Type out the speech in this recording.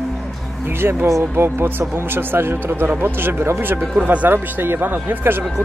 Nigdzie, bo co, bo muszę wstać jutro do roboty, żeby robić, żeby kurwa zarobić tę jebaną dniówkę, żeby kurwa.